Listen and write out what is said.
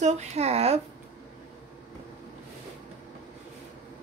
Also have